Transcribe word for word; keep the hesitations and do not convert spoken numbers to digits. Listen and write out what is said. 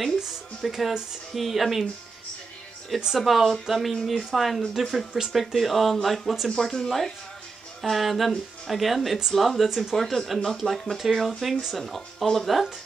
Things, because he, I mean, it's about, I mean, you find a different perspective on like what's important in life, and then again it's love that's important and not like material things and all of that.